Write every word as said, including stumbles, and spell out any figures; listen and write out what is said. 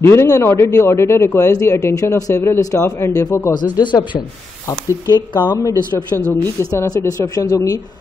During an audit, the auditor requires the attention of several staff and therefore causes disruption. आपके काम में disruptions होंगी। किस तरह से disruptions होंगी?